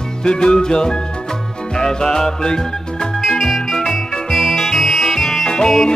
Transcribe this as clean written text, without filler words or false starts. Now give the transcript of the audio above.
To do just as I please. Oh,